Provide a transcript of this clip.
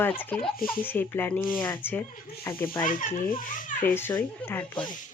আজকে দেখি সেই প্ল্যানিংয়ে আছে। আগে বাড়ি গিয়ে ফ্রেশ হই, তারপরে।